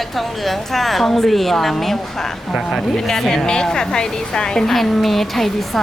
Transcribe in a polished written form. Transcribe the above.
ทองเหลืองค่ะ ทองเหลือง นาเมลค่ะ ราคาดี เป็นงาน handmade ค่ะ ไทยดีไซน์ เป็น handmade ไทยดีไซ